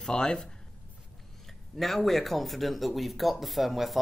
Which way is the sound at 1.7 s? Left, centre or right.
Centre.